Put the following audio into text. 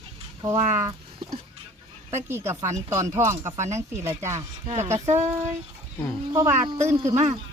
เพราะว่าตะกี้กับฝันตอนท้องกับฝันทั้งสี่ละจ้าแล้วก็เซยเพราะว่าตื่นขึ้นมา